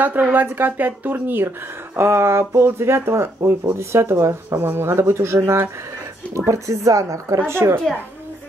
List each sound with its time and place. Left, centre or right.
0.0 s speech: right
2.0 s speech: right
4.6 s speech: right
7.3 s speech: right